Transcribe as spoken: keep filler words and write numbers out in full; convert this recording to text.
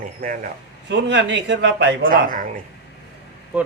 นี่แม่นแล้ว ศูนย์เงินนี่ขึ้นว่าไปบ่รอด สามหางนี่